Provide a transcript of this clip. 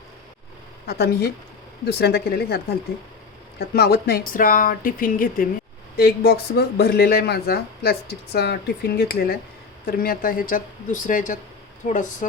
आता मी हे दुसऱ्यांदा केलेले ह्यात घालते, ह्यात मावत नाही. दुसरा टिफिन घेते मी. एक बॉक्स भरलेला आहे माझा, प्लॅस्टिकचा टिफिन घेतलेला आहे. तर मी आता ह्याच्यात दुसऱ्या ह्याच्यात थोडंसं.